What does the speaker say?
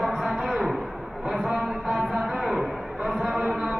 1 041 05.